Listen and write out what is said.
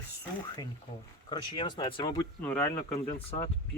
Сухенько. Коротше, я не знаю, це, мабуть, ну, реально конденсат.